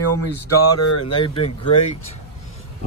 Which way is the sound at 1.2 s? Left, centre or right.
Centre.